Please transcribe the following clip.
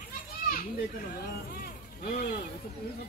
ಮುಂದೆ ಐತಲ್ಲ. ಹಾಂ, ಸ್ವಲ್ಪ.